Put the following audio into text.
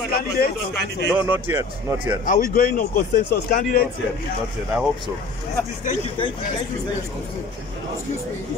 Candidates? No, not yet. Not yet. Are we going on consensus candidates? Not yet. Not yet. I hope so. Thank you, thank you, thank you, thank you. Excuse me.